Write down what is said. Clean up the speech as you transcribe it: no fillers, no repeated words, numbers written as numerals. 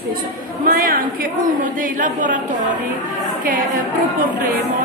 Ma è anche uno dei laboratori che proporremo.